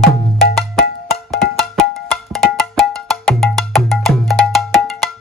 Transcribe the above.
(no speech)